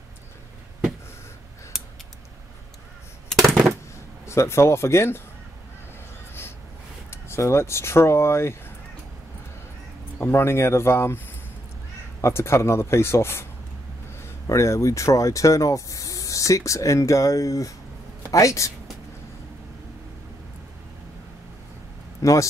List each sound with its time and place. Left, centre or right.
1.7 s scissors: centre
3.3 s a sound: centre
4.3 s speech: left
7.1 s speech: left
10.1 s speech: left
12.2 s speech: left
14.5 s speech: left
22.2 s speech: left